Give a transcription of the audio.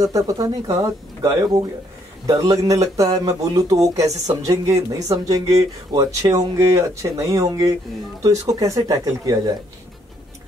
जाता है, पता नहीं कहाँ गायब हो गया। डर लगने लगता है, मैं बोलूँ तो वो कैसे समझेंगे, नहीं समझेंगे, वो अच्छे होंगे, अच्छे नहीं होंगे, तो इसको कैसे टैकल किया जाए।